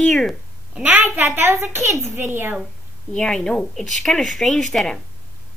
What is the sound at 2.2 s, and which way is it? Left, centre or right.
Speech, right.